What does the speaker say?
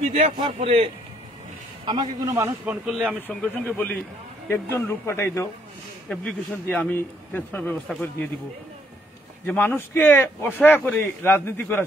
বিধায়ক হওয়ার পরে আমাকে কোনো মানুষ ফোন করলে আমি সঙ্গে সঙ্গে বলি, একজন লোক পাঠাই দাও, অ্যাপ্লিকেশন দিয়ে আমি ট্রান্সফার ব্যবস্থা করে দিয়ে দিব। যে মানুষকে অসহায় করে রাজনীতি করা।